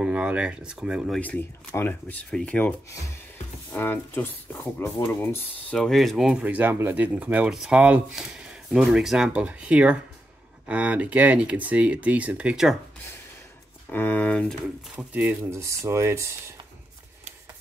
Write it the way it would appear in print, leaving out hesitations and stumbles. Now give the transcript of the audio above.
And all there, that's come out nicely on it, which is pretty cool. And just a couple of other ones. So here's one, for example, that didn't come out at all. Another example here, and again you can see a decent picture. And we'll put these on the side.